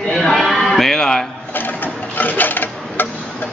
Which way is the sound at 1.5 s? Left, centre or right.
Left.